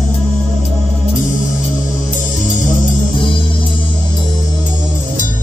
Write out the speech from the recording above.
(no speech)